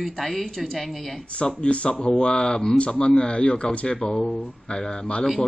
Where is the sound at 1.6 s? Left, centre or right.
Left.